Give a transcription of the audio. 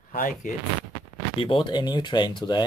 Hi kids, we bought a new train today.